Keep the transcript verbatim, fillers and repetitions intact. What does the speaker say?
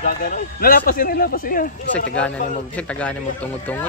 Nalapas siya, nalapas siya. Bisag tagana ni mo, bisag tagana mo tungod-tungod.